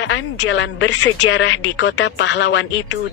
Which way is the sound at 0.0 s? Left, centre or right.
Left.